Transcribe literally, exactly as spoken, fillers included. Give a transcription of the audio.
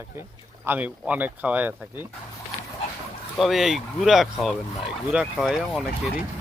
থাকে, আমি অনেক খাওয়াইয়া থাকি। তবে এই গুঁড়া খাওয়াবেন না, এই গুঁড়া খাওয়াইয়া অনেকেরই।